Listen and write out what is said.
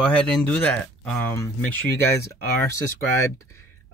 Go ahead and do that. Make sure you guys are subscribed.